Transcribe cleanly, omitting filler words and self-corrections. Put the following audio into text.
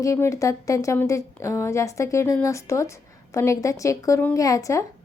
मिळतात त्यांच्यामध्ये जास्त कीड नसतोच, पण एकदा चेक करून घ्यायचा.